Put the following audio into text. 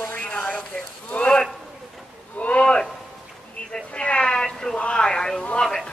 Arena, I don't care. Good. Good. He's a tad too high. I love it.